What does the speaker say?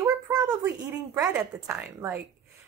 Were probably eating bread at the time. Like,